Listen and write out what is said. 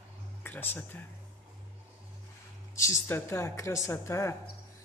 Красота. Чистота, красота.